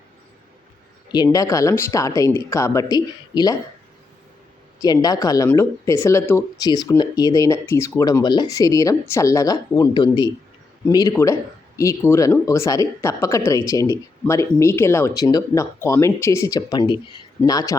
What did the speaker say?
ఎండాకాలం స్టార్ట్ అయింది కాబట్టి ఇలా ఎండాకాలంలో పెసలతో చేసుకున్న ఏదైనా తీసుకోవడం వల్ల శరీరం చల్లగా ఉంటుంది. మీరు కూడా ఈ కూరను ఒకసారి తప్పక ట్రై చేయండి. మరి మీకు ఎలా వచ్చిందో నాకు కామెంట్ చేసి చెప్పండి. నా.